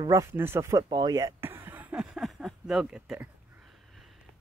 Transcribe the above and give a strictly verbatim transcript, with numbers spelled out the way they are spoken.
Roughness of football yet. They'll get there.